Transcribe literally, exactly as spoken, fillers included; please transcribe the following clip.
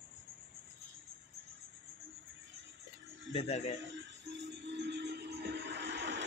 बेदा गया।